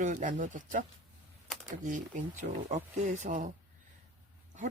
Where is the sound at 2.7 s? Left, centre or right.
Right.